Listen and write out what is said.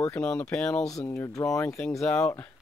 Working on the panels and you're drawing things out.